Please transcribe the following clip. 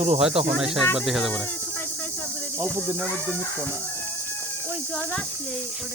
শুরু হয় তখন এসে একবার দেখা যাবে না। অল্প দিনের মধ্যে মিটবো না। ওই জজ আসলেই।